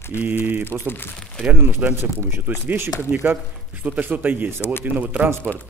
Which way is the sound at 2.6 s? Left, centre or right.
Right.